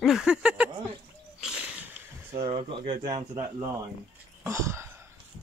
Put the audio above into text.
Alright. So I've got to go down to that line. Oh.